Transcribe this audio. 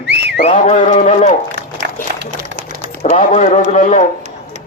రాబోయే రోజులలో.